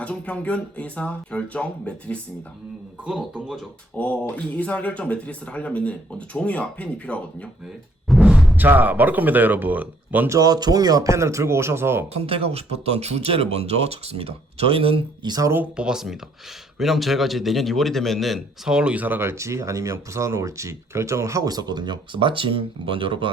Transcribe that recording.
가중평균 의사 결정 매트리스입니다. 그건 어떤 거죠? 이 의사결정 매트리스를 하려면은 먼저 종이와 펜이 필요하거든요. 네. 자, 마르코입니다, 여러분. 먼저 종이와 펜을 들고 오셔서 선택하고 싶었던 주제를 먼저 적습니다. 저희는 이사로 뽑았습니다. 왜냐면 저희가 이제 내년 2월이 되면은 서울로 이사를 갈지 아니면 부산으로 올지 결정을 하고 있었거든요. 그래서 마침 한번 여러분.